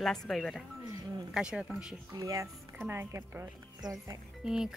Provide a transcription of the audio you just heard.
Last bai bada. Kaisa tongsi. Yes, khana ke project.